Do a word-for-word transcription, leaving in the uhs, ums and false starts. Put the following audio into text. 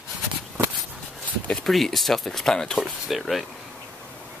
It's pretty self-explanatory there, right?